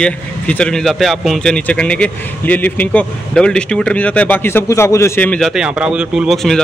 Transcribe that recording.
Feature मिल जाता है आपको ऊंचे नीचे करने के लिए, लिफ्टिंग को डबल डिस्ट्रीब्यूटर मिल जाता है। बाकी सब कुछ आपको जो सेम मिल जाता है। यहाँ पर आपको जो टूल बॉक्स मिल जाता है।